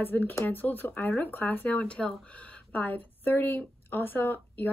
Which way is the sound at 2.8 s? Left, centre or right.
Left.